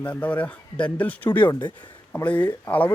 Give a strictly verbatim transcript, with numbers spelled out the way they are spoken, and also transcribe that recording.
എന്താ പറയുക, dental studio ഉണ്ട്. നമ്മൾ ഈ അളവ്.